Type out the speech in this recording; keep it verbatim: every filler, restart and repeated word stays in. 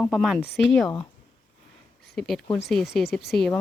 ประมาณสี่หรอ สิบเอ็ดคูณสี่สี่สิบสี่